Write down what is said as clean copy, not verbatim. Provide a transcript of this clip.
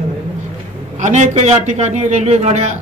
अनेक या ठिकाणी रेल्वे गाड्या.